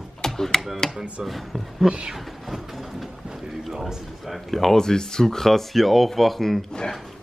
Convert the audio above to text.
Guck in deine Fenster. Hier, diese Aussicht ist einfach. Die Aussicht ist zu krass, hier aufwachen. Ja.